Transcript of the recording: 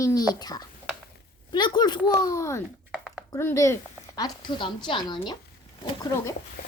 니타. 블랙홀 소환. 그런데 아직 더 남지 않았냐? 어, 그러게.